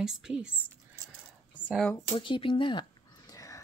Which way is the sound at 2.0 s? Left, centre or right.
Left.